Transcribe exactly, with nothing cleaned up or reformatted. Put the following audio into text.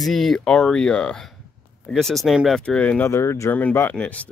Aria. I guess it's named after another German botanist.